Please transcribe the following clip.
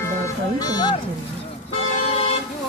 बाकाई।